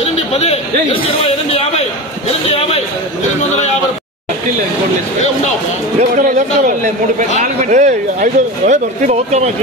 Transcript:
8 10, 8 20, 8 50, 8 50, 850. 5 बहुत कम है।